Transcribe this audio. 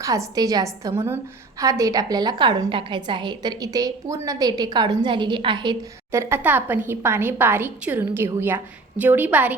खाजते जास्त, म्हणून हा देठ आपल्याला काढून टाकायचा आहे. तर इथे पूर्ण देठे काढून झालेली आहेत. तर आता आपण ही पाने बारीक चिरून घेऊया. जेवढी बारीक